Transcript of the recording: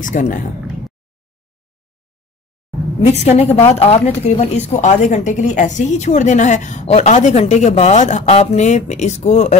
करना है। मिक्स करने के बाद आपने तकरीबन इसको आधे घंटे के लिए ऐसे ही छोड़ देना है और आधे घंटे के बाद आपने इसको